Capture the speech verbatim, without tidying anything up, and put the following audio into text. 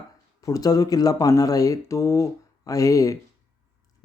पुढचा जो किल्ला पाहणार आहे तो आहे.